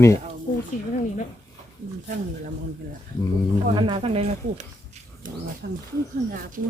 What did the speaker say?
นี่ ปูสี่ทางนี้เนาะ ทางนี้ละมนไปละ อืม อันนาทางไหนนะปู ทาง ข้างหน้าปู